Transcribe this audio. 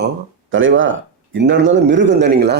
தலைவா என்ன இருந்தாலும் மிருகம் தானீங்களா?